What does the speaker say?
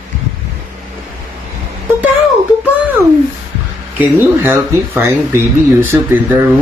Pupaw! Pupaw! Can you help me find Baby Yusuf in the room?